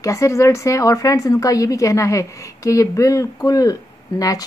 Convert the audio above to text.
कैसे रिजल्ट्स हैं। और फ्रेंड्स, इनका ये भी कहना है कि ये बिल्कुल नेचुरल।